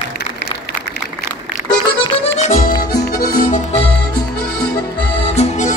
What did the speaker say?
(no speech)